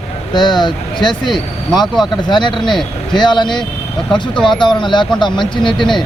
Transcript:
చేసి మాకు అక్కడ శానిటరీని చేయాలని, కలుషిత వాతావరణం లేకుండా మంచి నీటిని.